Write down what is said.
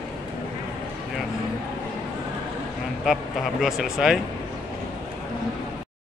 Ya, mantap, tahap 2 selesai.